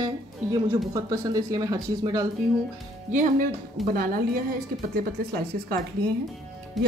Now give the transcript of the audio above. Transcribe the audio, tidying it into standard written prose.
ये मुझे बहुत पसंद है, इसलिए मैं हर चीज़ में डालती हूँ। ये हमने बनाना लिया है, इसके पतले पतले स्लाइसेस काट लिए हैं। ये।